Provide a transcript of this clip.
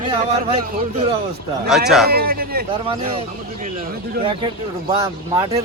আমার ভাই খুব দূর অবস্থা। আচ্ছা। তার মানে প্যাকেট মাঠের।